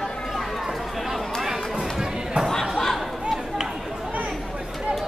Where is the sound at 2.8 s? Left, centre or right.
Centre.